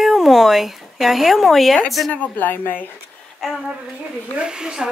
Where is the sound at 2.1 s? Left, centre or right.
Left.